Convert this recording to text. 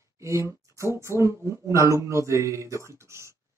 Fue un alumno de Ojitos.